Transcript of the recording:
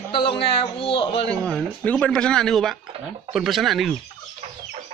3000 kok paling. Oh, niku pun pesanan niku, Pak. Pun pesanan niku.